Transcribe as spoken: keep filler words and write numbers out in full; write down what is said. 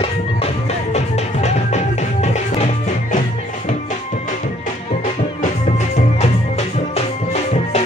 (no speech)